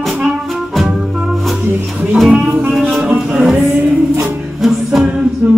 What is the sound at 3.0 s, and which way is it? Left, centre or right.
Music, centre.